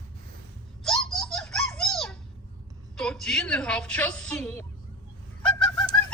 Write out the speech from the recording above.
Тільки ексклюзив. Тоді не гав часу.